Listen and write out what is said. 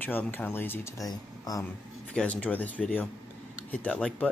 I'm kind of lazy today. If you guys enjoy this video, hit that like button.